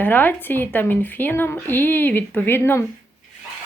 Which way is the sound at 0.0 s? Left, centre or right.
Left.